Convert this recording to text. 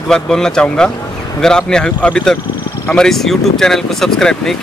बात बोलना चाहूँगा, अगर आपने अभी तक हमारे इस YouTube channel को सब्सक्राइब नहीं।